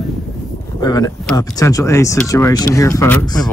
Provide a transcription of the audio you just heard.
We have a potential ace situation here, folks.